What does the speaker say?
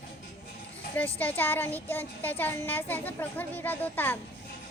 भ्रष्टाचार आणि अत्याचार, अन्याय यांचा प्रखर विरोध होता.